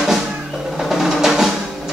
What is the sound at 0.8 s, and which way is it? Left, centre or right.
Percussion, centre.